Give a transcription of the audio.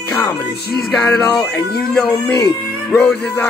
Comedy. She's got it all, and you know me. Roses are.